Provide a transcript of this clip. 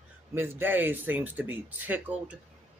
Miss Days seems to be tickled.